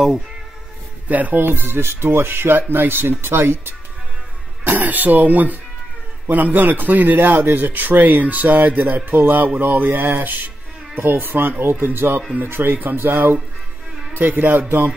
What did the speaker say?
That holds this door shut nice and tight. So when I'm going to clean it out, there's a tray inside that I pull out with all the ash. The whole front opens up and the tray comes out. Take it out, dump.